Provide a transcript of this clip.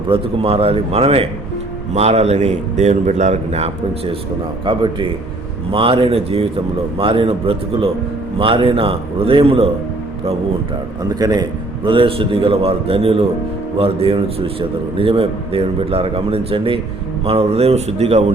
బ్రతుకు మారాలి, మనమే మారాలని దేవుని బిడ్డలారా జ్ఞాపకం చేసుకున్నాం. కాబట్టి మారిన జీవితంలో, మారిన బ్రతుకులో, మారిన హృదయంలో ప్రభు ఉంటాడు. అందుకనే హృదయ శుద్ధి గల వారు ధన్యులు, వారు దేవుని చూసేదరు. నిజమే దేవుని బిడ్డలారా గమనించండి, మన హృదయం శుద్ధిగా.